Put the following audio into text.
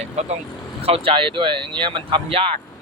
เขาต้องเข้าใจด้วยอย่างเงี้ยมันทำยาก